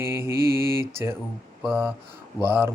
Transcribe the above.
സ്നേഹിച്ച ഉപ്പ.